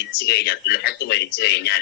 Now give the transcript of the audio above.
കഴിഞ്ഞാൽ, ത്വൽഹത്ത് മരിച്ചു കഴിഞ്ഞാൽ.